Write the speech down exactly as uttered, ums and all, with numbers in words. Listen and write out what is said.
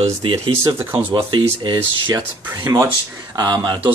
The adhesive that comes with these is shit, pretty much, um, and it does.